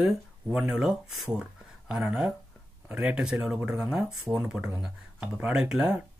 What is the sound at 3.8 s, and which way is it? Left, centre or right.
Speech, centre.